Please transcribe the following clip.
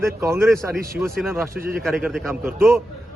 काँग्रेस आणि शिवसेना राष्ट्रीय जे कार्यकर्ते काम करतो.